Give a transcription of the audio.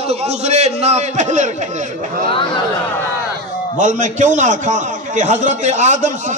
گزرے، ناں پہلے رکھیندے۔ ول میں کیوں نہ آکھاں کہ حضرت آدم۔